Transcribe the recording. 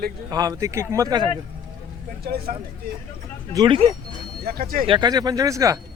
हा, ते किंमत काय सांगते? 45 सांगते. जोडीचे? एकाचे. एकाचे 45 का?